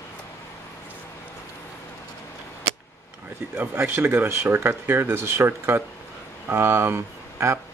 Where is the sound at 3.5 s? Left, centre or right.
Right.